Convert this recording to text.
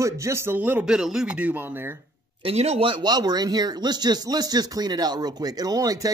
Put just a little bit of Lubie Doob on there. And you know what? While we're in here, let's just clean it out real quick. It'll only take